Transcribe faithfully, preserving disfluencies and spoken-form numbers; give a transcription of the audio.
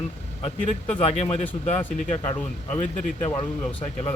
अतिरिक्त जागेमध्ये सुद्धा सिलिका काढून अवैधरित्या वाळू व्यवसाय केला.